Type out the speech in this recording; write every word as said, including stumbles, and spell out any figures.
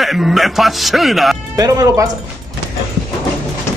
¡Me fascina! Pero me lo pasa.